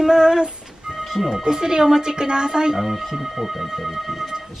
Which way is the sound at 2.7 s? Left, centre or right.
Centre.